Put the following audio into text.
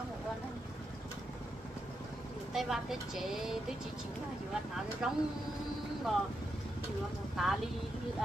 Một con tay ba tới chế tới chỉ chính là vừa nó rong rồi vừa một ta đi.